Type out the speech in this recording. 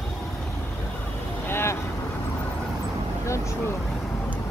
Yeah. Don't true.